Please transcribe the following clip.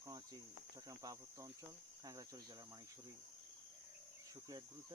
এখন আছি চট্টগ্রাম পার্বত্য অঞ্চল, খাগড়াছড়ি জেলার মানিকছড়ি সুকিয়া গ্রুপে।